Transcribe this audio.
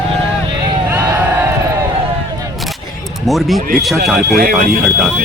મોરબી રિક્ષા ચાલકોએ પાડી હડતાલ.